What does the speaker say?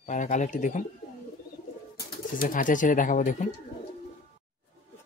পায়রা কালারটি দেখুন, শেষে খাঁচা ছেড়ে দেখাবো দেখুন।